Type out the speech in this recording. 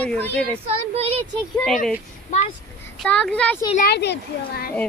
Koyuyoruz, evet. Sonra böyle çekiyoruz. Evet. Daha güzel şeyler de yapıyorlar.